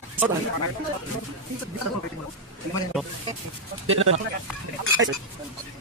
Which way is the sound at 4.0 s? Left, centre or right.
Right.